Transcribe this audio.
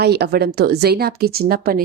అవ్వడంతో జైనాబ్కి చిన్నప్పటి